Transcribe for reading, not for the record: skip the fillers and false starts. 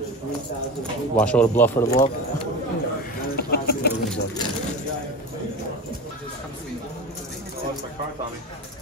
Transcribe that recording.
Want to show the bluff for the bluff? Lost my card, Tommy.